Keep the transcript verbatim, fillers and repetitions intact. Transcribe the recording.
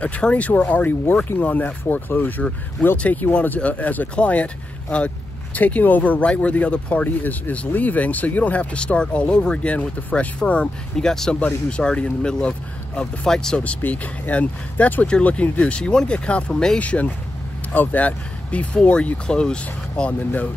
Attorneys who are already working on that foreclosure will take you on as a, as a client, uh, taking over right where the other party is, is leaving, so you don't have to start all over again with the fresh firm. You got somebody who's already in the middle of, of the fight, so to speak, and that's what you're looking to do. So you want to get confirmation of that before you close on the note.